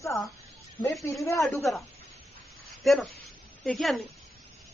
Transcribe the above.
නිසා මේ පිරිවැය අඩු කරා. තේරෙනවද? ඒ කියන්නේ.